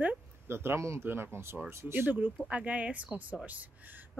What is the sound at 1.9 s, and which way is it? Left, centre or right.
Speech, right.